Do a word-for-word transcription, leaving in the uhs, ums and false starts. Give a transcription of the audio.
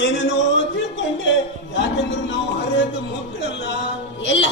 ಏನೇನೋ ತಿಳ್ಕೊಂಡೆ, ಯಾಕೆಂದ್ರೆ ನಾವು ಹರಿಯದ ಮಕ್ಕಳಲ್ಲ. ಎಲ್ಲ.